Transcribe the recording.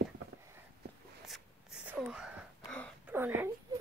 So, put on her.